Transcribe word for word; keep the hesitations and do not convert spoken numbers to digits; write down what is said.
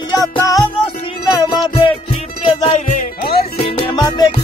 তার সিনেমা দেখিতে যাই রে, সিনেমা।